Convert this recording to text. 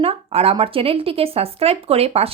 না, আর আমার চ্যানেলটিকে সাবস্ক্রাইব করে পাশে।